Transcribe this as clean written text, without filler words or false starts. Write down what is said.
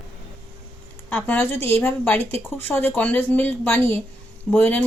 আপনারা যদি এইভাবে বাড়িতে খুব সহজে কনডেন্স মিল্ক বানিয়ে বয়নের।